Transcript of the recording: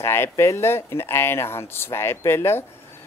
Drei Bälle, in einer Hand zwei Bälle.